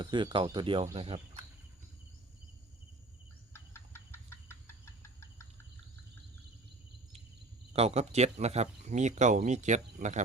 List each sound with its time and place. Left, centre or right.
0.0 s speech: centre
3.5 s a sound: centre
7.7 s speech: right